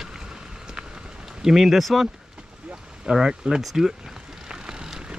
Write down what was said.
You mean this one? Yeah. All right, let's do it.